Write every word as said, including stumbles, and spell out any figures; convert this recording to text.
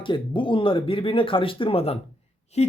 Bu unları birbirine karıştırmadan hiç